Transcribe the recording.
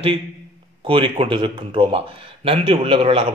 நன்றி கூறிக்கொண்டிருக்கின்றோமா? நன்றி உள்ளவர்களாக.